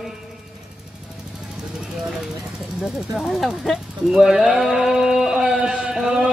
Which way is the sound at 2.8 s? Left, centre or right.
Centre.